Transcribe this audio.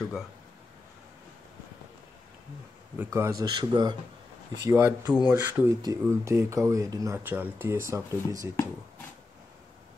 Sugar, because the sugar, if you add too much to it, it will take away the natural taste of the Bissie stew.